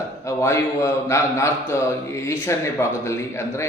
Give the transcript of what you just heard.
ವಾಯು north ಈಶಾನ್ಯ ಭಾಗದಲ್ಲಿ ಅಂದರೆ.